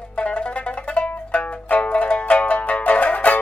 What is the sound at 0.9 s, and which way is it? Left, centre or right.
Zither, left.